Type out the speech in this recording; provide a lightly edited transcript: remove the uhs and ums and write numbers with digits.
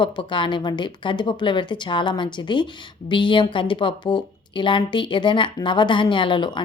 పప్పు కానివ్వండి, కందిపప్పులో పెడితే చాలా మంచిది. బియ్యం, కందిపప్పు ఇలాంటి ఏదైనా నవధాన్యాలలో.